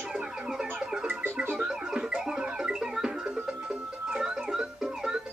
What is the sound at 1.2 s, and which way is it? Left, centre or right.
Music, right.